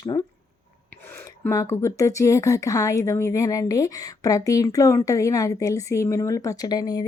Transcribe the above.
మాకు గుర్తొచ్చే ఏకైక ఆయుధం ఇదేనండి. ప్రతి ఇంట్లో ఉంటుంది నాకు తెలిసి మినుముల పచ్చడి అనేది.